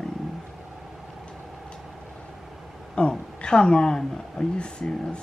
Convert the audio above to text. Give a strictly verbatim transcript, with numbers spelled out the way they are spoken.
Oh, come on. Are you serious?